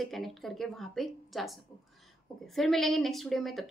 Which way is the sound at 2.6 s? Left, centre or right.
Centre.